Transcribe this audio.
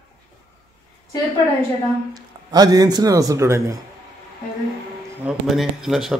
ചെരുപ്പിടാ ചേട്ടാ. ആ ജീൻസിന് ഡ്രസ് ഇട്ടൂടെ? ബനി അല്ല ഷർട്ട്.